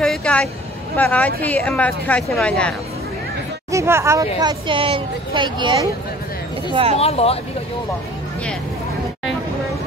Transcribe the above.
Show you guys my auntie and my cousin right now. This is my other cousin, Kagan. This is my lot. Have you got your lot? Yeah.